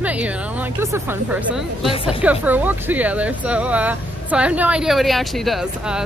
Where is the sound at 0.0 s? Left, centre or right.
Centre.